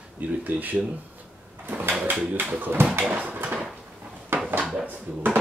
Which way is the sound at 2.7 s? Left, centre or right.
Right.